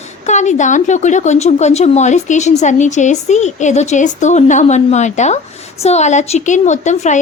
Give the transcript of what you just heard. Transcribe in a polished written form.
కానీ దాంట్లో కూడా కొంచెం కొంచెం మోడిఫికేషన్స్ అన్నీ చేసి ఏదో చేస్తూ ఉన్నామన్నమాట. సో అలా చికెన్ మొత్తం ఫ్రై.